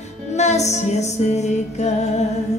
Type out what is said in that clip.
Más se acerca.